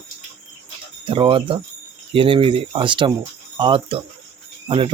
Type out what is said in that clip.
తర్వాత 8 అష్టము ఆత్ అనే.